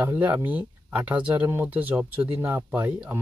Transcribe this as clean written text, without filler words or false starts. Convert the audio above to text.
তাহলে আমি 8,000-এর মধ্যে জব যদি না পাই,